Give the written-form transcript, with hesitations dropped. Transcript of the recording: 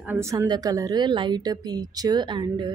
అలసంద colour, light peach and.